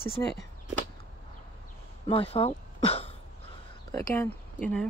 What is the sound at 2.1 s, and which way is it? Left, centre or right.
Speech, left.